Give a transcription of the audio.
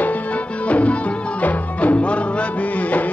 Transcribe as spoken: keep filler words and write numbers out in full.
مر بي.